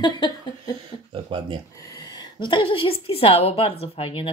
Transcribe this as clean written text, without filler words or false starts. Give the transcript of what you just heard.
Dokładnie. No także się spisało, bardzo fajnie.